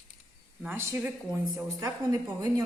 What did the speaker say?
Наші віконця. Ось так вони повинні.